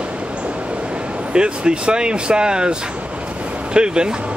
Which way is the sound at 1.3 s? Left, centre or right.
Right.